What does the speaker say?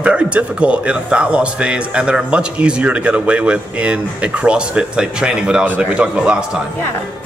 Very difficult in a fat loss phase, and that are much easier to get away with in a CrossFit type training modality like we talked about last time. Yeah.